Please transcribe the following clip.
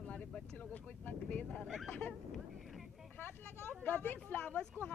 हमारे बच्चे लोगों को इतना क्रेज आ रहा है। हाथ लगाओ गति फ्लावर्स को।